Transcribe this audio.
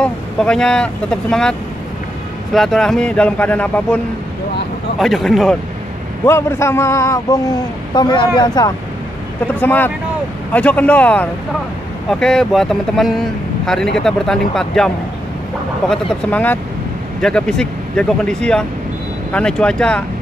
Pokoknya tetap semangat, silaturahmi dalam keadaan apapun. Ojo kendor. Gua bersama Bung Tommy Ardiansyah. Tetap semangat. Ojo kendor. Oke, buat teman-teman, hari ini kita bertanding 4 jam. Pokoknya tetap semangat, jaga fisik, jaga kondisi ya. Karena cuaca.